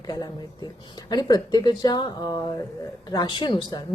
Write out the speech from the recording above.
ऐकायला मिळतील आणि प्रत्येकाच्या राशीनुसार.